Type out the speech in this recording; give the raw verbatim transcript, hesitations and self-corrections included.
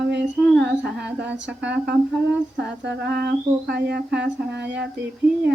เวสาลาสหตาชกากัมพลสาตราคูปายาคาสหายติพิยา